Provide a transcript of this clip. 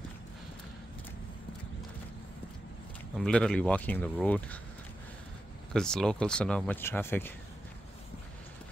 I'm literally walking the road because it's local, so not much traffic.